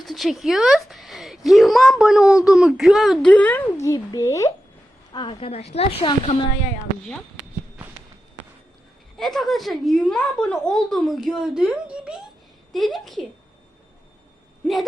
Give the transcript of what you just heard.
Çekiyoruz. 20 abone olduğumu gördüğüm gibi arkadaşlar, şu an kamerayı ayarlayacağım. Evet arkadaşlar, 20 abone olduğumu gördüğüm gibi dedim ki neden